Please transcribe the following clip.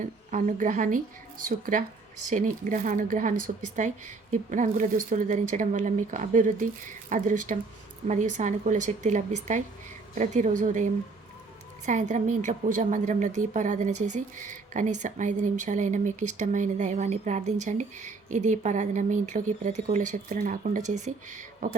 అనుగ్రహాన్ని, శుక్ర శని గ్రహ అనుగ్రహాన్ని చూపిస్తాయి. ఈ రంగుల దుస్తులు ధరించడం వల్ల మీకు అభివృద్ధి, అదృష్టం మరియు సానుకూల శక్తి లభిస్తాయి. ప్రతిరోజు ఉదయం, సాయంత్రం మీ ఇంట్లో పూజా మందిరంలో దీపారాధన చేసి కనీసం 5 నిమిషాలైనా మీకు ఇష్టమైన దైవాన్ని ప్రార్థించండి. ఈ దీపారాధన మీ ఇంట్లోకి ప్రతికూల శక్తులను రాకుండా చేసి ఒక